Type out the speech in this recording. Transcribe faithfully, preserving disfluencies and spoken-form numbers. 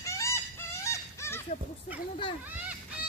ফুটছে কোনোটা।